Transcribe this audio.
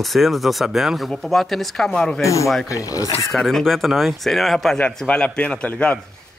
Não sei, não tô sabendo. Eu vou pra bater nesse Camaro velho do Maico aí. Esses caras aí não aguentam não, hein? Sei não, rapaziada, se vale a pena, tá ligado?